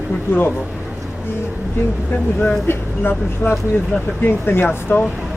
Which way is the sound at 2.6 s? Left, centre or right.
Left.